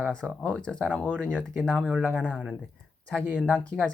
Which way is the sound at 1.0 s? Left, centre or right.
Centre.